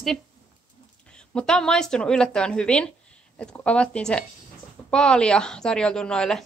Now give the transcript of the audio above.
Mutta tää on maistunut yllättävän hyvin. Et kun avattiin se paalia tarjoltu noille.